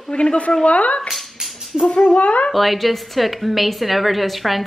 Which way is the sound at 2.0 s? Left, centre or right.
Left.